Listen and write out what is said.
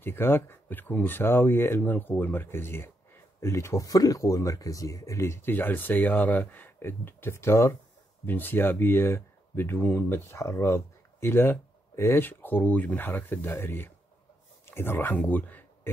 الاحتكاك بتكون مساوية لمن؟ القوة المركزية اللي توفر لي القوة المركزية اللي تجعل السيارة تفتر بانسيابية بدون ما تتعرض إلى إيش؟ خروج من حركة الدائرية. إذا راح نقول.